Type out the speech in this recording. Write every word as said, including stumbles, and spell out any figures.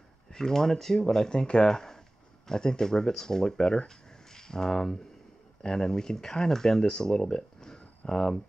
if you wanted to, but I think, uh, I think the rivets will look better. Um, and then we can kind of bend this a little bit. Um,